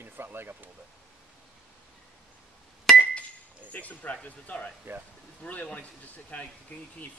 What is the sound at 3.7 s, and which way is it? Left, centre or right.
Speech, left.